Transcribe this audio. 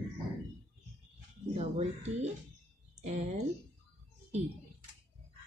Double T L E.